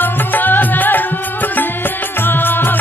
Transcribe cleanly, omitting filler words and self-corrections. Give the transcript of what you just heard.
(no speech)